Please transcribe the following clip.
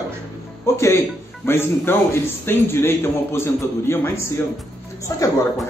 Ok, mas então eles têm direito a uma aposentadoria mais cedo. Só que agora com a